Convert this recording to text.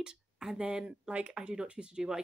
And then like I do not choose to do what I